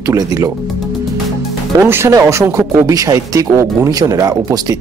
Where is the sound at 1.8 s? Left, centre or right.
Right.